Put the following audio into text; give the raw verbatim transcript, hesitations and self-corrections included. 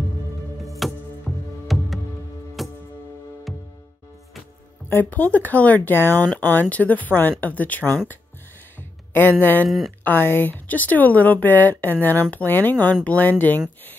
I pull the color down onto the front of the trunk, and then I just do a little bit, and then I'm planning on blending.